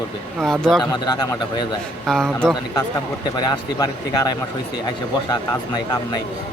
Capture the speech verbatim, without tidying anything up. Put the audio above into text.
করবে আহ, দোয়া যাতে আমাদের আকামাটা হয়ে যায়, আমরা আহ, দোয়া- জানি কাজ কাম করতে পারি। আসছি বাড়ির থেকে আড়াই মাস হয়েছে, আইসে বসা, কাজ নাই কাম নাই।